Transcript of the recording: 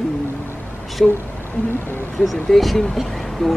To show presentation.